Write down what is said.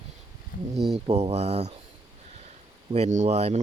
นี่เพราะว่า เว้นไว้มัน